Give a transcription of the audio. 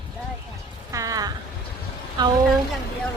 ได้ค่ะ ค่ะ เอา อย่างเดียว